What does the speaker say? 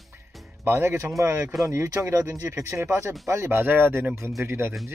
만약에 정말 그런 일정이라든지 백신을 빨리 맞아야 되는 분들이라든지.